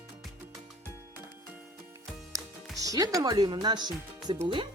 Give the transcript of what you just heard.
Ще домалюємо нашим цибулинкам.